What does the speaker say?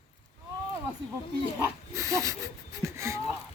โอ้ยว่าสิบ่เปียก